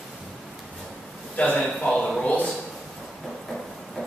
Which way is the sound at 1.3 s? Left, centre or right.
Left.